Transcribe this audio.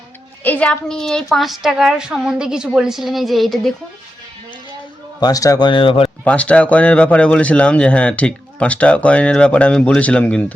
এই যে আপনি এই 5 টাকার সম্বন্ধে কিছু বলেছিলেন, এই যে এটা দেখুন। 5 টাকা কয়েনের ব্যাপারে, 5 টাকা কয়েনের ব্যাপারে বলেছিলাম যে হ্যাঁ ঠিক, 5 টাকা কয়েনের ব্যাপারে আমি বলেছিলাম কিন্তু।